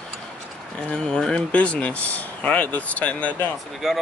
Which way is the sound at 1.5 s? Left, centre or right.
Left.